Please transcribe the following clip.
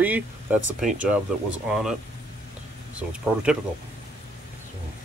That's the paint job that was on it. So it's prototypical. So.